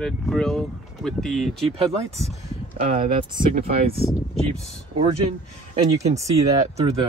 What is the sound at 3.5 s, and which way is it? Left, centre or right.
Speech, right.